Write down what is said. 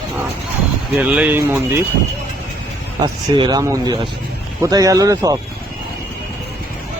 বেরোলে এই মন্দির, আর সেরা মন্দির আছে। কোথায় গেল রে সব?